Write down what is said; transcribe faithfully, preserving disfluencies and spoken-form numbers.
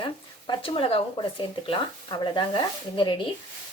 பச்சை மிளகாவும் கூட சேர்த்துக்கலாம். அவ்வளோதாங்க, இந்த ரெடி.